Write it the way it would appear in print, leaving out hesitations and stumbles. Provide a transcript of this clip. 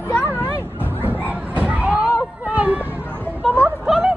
Oh, fun. My mom's coming.